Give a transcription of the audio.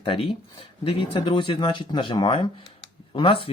Ліхтарі. Дивіться, друзі, значить, нажимаємо. У нас